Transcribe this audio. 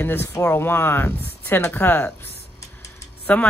In this Four of Wands, Ten of Cups. Somebody.